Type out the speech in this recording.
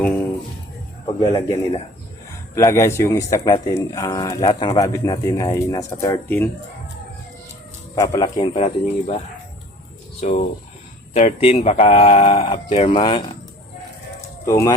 Yung paglalagyan nila. Pala guys, yung stock natin, lahat ng rabbit natin ay nasa 13. Papalakihin pa natin yung iba. So, 13, baka after 2 months.